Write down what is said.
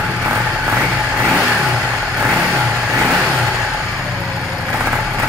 (no speech)